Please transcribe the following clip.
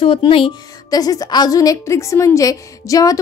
होत नाही. तसेच अजून एक ट्रिक्स म्हणजे जेव्हा